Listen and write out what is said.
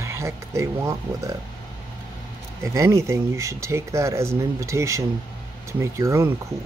Heck they want with it. If anything, you should take that as an invitation to make your own cool.